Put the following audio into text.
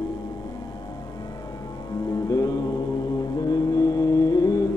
Niranjani.